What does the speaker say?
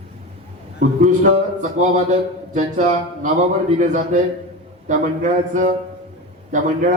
उत्कृष्ट चकवावादक ज्यांच्या नावावर दिलं जात आहे त्या मंडळाचं, त्या मंडळा.